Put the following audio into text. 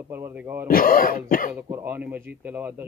پروردګار متعال ذکر د قرآن مجید تلاوت.